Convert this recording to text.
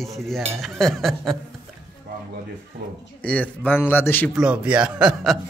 Yeah. Bangladesh plov. Yes, Bangladeshi plov, yeah.